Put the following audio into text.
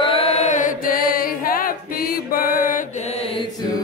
Birthday, happy birthday to.